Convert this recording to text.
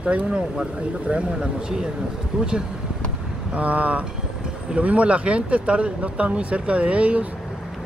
Trae uno, ahí lo traemos en las mochillas, en los estuches. Y lo mismo la gente, no están muy cerca de ellos.